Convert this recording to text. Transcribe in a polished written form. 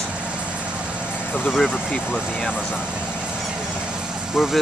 Of the river people of the Amazon. We're